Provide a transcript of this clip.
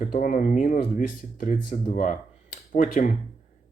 Мінус 232. Потім.